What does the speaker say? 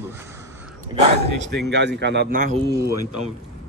Gás, a gente tem gás encanado na rua, então.